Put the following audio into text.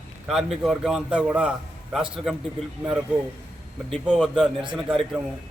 కార్మిక వర్గం అంతా కూడా రాష్ట్ర కమిటీ పిలుపు మేరకు డిపో వద్ద నిరసన కార్యక్రమం.